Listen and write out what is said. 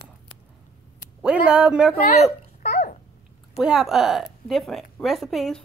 We love Miracle Whip. We have different recipes.